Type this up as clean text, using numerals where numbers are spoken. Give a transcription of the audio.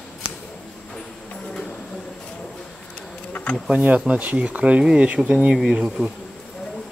Непонятно, чьих кровей, я что-то не вижу тут.